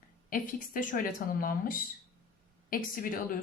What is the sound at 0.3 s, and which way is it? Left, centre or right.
Speech, left.